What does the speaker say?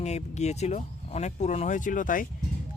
গিয়েছিল, অনেক পুরনো হয়েছিল তাই।